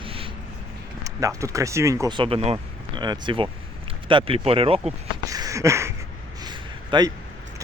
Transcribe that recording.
Да, тут красивенько, особливо циво, в теплі пори року. Та й.